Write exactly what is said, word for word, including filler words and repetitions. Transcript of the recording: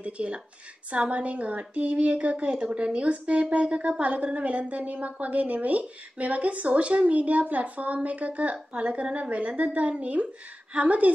කියලා. සාමාන්‍යයෙන් ටීවී එකක, එතකොට නිවුස් පේපර් එකක පළ කරන වෙළඳ දැන්වීමක් වගේ නෙවෙයි, මේ වගේ social media platform එකක පළ කරන වෙළඳ දැන්වීම් හැමතිස්සෙම.